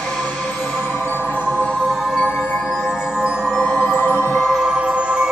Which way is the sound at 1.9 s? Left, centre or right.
Centre.